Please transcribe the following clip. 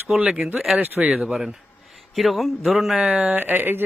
করলে কিন্তু অ্যারেস্ট হয়ে যেতে পারেন। কীরকম? ধরুন এই যে।